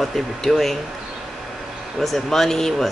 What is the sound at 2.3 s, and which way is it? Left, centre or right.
Speech, centre.